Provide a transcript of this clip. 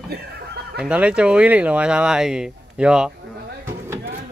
Entole cuwilik lho masalah iki. Yo.